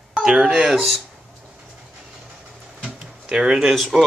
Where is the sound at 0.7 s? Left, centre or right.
Centre.